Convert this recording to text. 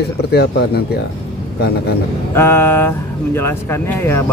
Seperti apa nanti ke anak-anak? Menjelaskannya ya.